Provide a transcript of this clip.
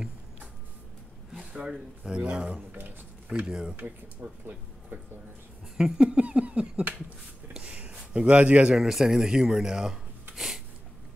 You started. We learn I know. from the best. We do. We're quick learners. I'm glad you guys are understanding the humor now.